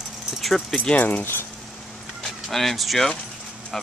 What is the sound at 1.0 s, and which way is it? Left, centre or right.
Speech, left.